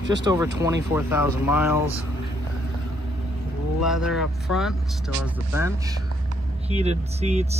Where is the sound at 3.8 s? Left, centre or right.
Centre.